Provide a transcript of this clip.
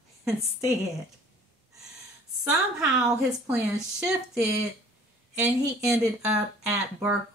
instead. Somehow his plans shifted and he ended up at